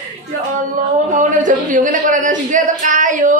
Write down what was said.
Ya Allah, mau nek jam biyung nek ora nasi dia teka yo.